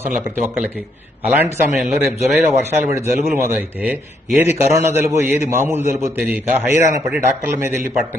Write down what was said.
ప్రతి ఒక్కరికి. అలాంటి సమయంలో రేపు జులైలో వర్షాలు పడి జలుబులు మొదలైతే ఏది కరోనా జలుబో ఏది మామూలు జలుబో తెలియక హైరాణ పడి డాక్టర్ల మీద వెళ్ళి పట్టడం.